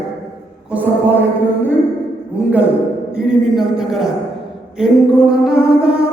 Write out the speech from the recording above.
கொசப்பாளையத்திலிருந்து உங்கள் இடிமின்னல் தங்கராஜ். எங்குணநாதா.